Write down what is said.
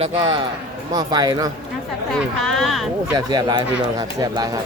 แล้วก็หม้อไฟเนาะ แซ่บๆค่ะ โอ้แซ่บๆหลายพี่น้องครับแซ่บหลายครับ